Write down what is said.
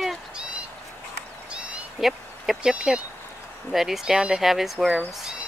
Yep. Buddy's down to have his worms.